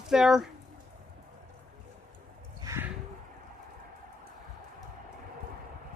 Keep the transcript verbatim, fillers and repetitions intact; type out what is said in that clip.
There.